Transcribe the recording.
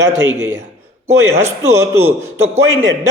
થઈ ગયા. કોઈ હસતું હતું તો કોઈને.